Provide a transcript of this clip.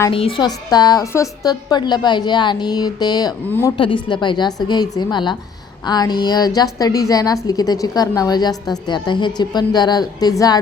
आणि स्वस्तात पडलं पाहिजे आणि ते मोठं दिसलं पाहिजे असं घ्यायचं आहे मला. आणि जास्त डिझाईन असली की त्याची कर्णावळ जास्त असते. आता ह्याची पण जरा ते जाड.